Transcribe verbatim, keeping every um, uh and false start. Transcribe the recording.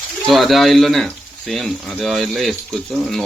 So అదే ఆయిల్లోనే, same అదే ఆయిల్లో వేసుకోవచ్చు.